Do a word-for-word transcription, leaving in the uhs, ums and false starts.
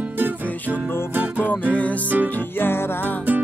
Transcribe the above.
Eu vejo um novo começo de era.